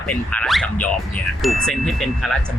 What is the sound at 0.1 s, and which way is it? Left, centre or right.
Speech, centre.